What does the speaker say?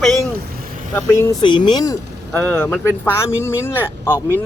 ปริงสีมิ้นท์เออ มันเป็นฟ้ามิ้นท์มิ้นท์แหละ ออกมิ้นท์